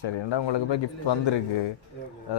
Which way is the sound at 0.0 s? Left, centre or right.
Left.